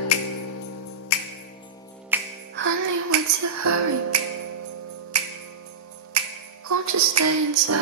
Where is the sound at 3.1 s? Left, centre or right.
Right.